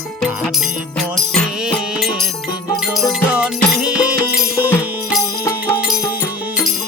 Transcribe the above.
ভাবি বসে দিন রজনী।